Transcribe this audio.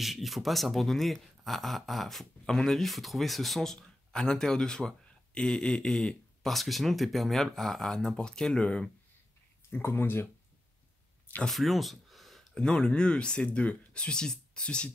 Il faut pas s'abandonner à mon avis, il faut trouver ce sens à l'intérieur de soi. Et parce que sinon, tu es perméable à n'importe quelle, comment dire, influence. Non, le mieux, c'est de susciter.